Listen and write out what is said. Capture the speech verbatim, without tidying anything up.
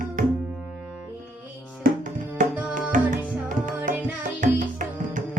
এই সুন্দর স্বর্ণালী।